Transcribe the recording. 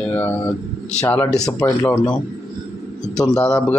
చాలా డిసప్పాయింట్లో ఉన్నాం. మొత్తం దాదాపుగా.